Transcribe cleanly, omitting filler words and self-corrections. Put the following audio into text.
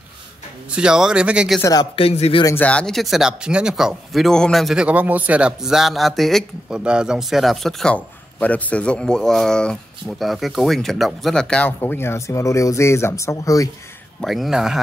Xin chào các bác đến với kênh Xe Đạp, kênh review đánh giá những chiếc xe đạp chính hãng nhập khẩu. Video hôm nay em giới thiệu các bác mẫu xe đạp Giant ATX, một dòng xe đạp xuất khẩu và được sử dụng một cái cấu hình chuyển động rất là cao, cấu hình Shimano DOG giảm sóc hơi, bánh là.